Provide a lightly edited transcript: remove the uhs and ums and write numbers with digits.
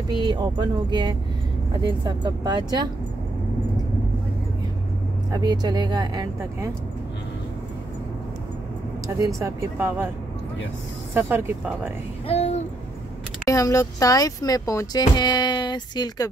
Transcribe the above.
भी ओपन हो गया है अदिल साहब का बाजा, अब ये चलेगा एंड तक है। अदिल साहब की पावर, सफ़र की पावर है। हम लोग ताइफ में पहुँचे हैं, सील का।